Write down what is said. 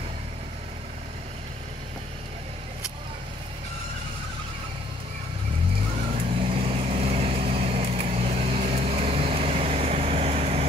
(no speech)